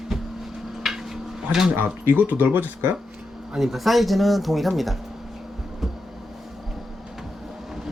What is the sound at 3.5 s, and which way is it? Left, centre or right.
Speech, centre.